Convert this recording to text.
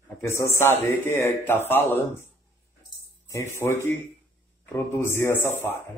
A pessoa saber quem é que tá falando, quem foi que produziu essa faca, né?